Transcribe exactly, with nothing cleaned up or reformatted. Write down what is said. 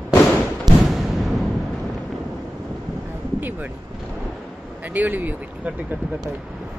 അടിപൊളി അടിപൊളി വ്യൂ കിട്ടി. കട്ടി കട്ടി കട്ടായി.